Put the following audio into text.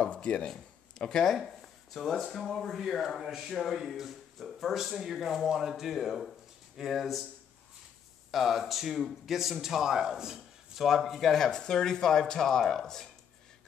Of getting. Okay? So let's come over here. I'm going to show you the first thing you're going to want to do is to get some tiles. So you got to have 35 tiles.